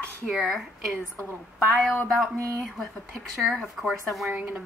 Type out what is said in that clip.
Here is a little bio about me with a picture. Of course, I'm wearing an